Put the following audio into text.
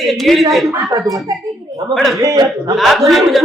ಕೇಳಿದ್ದೇನೆ. ಮೇಡಮ್, ನಾಲ್ಕು ನಾಲ್ಕು ಜನ.